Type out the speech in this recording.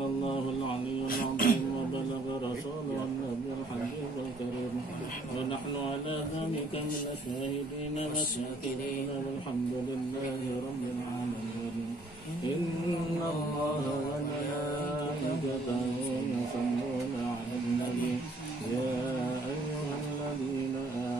الله العلي العظيم وبلغ رسوله النبي الحبيب الكريم، ونحن على ذلك من الشاهدين والشاكرين، والحمد لله رب العالمين. إن الله وملائكته يصلون على النبي يا أيها الذين.